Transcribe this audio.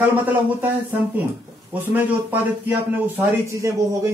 मतलब होता है संपूर्ण, उसमें जो उत्पादित किया आपने वो सारी चीजें वो हो गई।